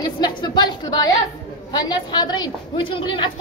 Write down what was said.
أنا سمحت في بالحت البياض، ها الناس حاضرين، وليت كنقول لهم.